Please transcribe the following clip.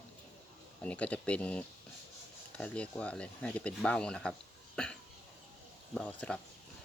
อันนี้ก็จะเป็น เขาเรียกว่าอะไร น่าจะเป็นเบ้านะครับ เบ้าสลับ